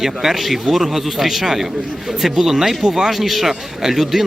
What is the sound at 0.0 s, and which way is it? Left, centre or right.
A man's voice, centre.